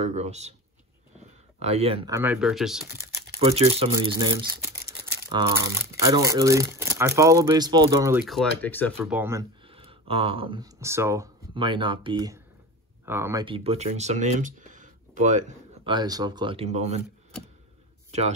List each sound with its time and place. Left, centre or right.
0.1 s speech: right
1.6 s speech: right
2.1 s speech: centre
3.3 s speech: right